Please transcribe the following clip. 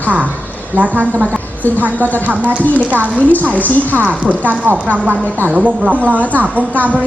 ค่ะ และท่านกรรมการซึ่งท่านก็จะทำหน้าที่ในการวินิจฉัยชี้ขาดผลการออกรางวัลในแต่ละวงล้อจากองค์การบริ